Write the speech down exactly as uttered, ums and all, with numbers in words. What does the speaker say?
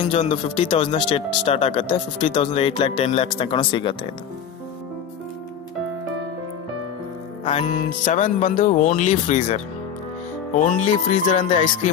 ಒಂದು fifty thousand state start ಆಗುತ್ತೆ. Fifty thousand eight lakh ten lakhs ತನಕ ಸಿಗುತ್ತೆ ಇದು. ಆ್ಯಂಡ್ ಸೆವೆನ್ ಬಂದು only freezer. Only freezer ಅಂದರೆ ಐಸ್ ಕ್ರೀಮ್.